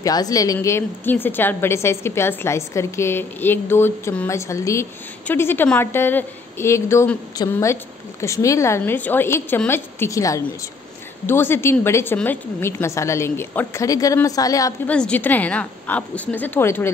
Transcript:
प्याज ले लेंगे, 3 से 4 बड़े साइज़ के प्याज स्लाइस करके, 1-2 चम्मच हल्दी, छोटी सी टमाटर, 1-2 चम्मच कश्मीरी लाल मिर्च और 1 चम्मच तीखी लाल मिर्च, 2 से 3 बड़े चम्मच मीट मसाला लेंगे। और खड़े गरम मसाले आपके पास जितने हैं ना, आप उसमें से थोड़े थोड़े।